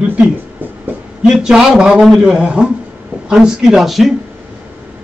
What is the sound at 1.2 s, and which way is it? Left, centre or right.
Speech, centre.